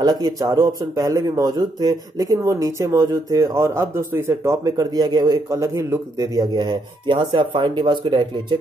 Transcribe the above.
हालांकि ये चारों ऑप्शन पहले भी मौजूद थे लेकिन वो नीचे मौजूद थे और अब दोस्तों इसे टॉप में कर दिया गया, एक अलग ही लुक दे दिया गया है। तो यहाँ से आप फाइंड डिवाइस को डायरेक्टली चेक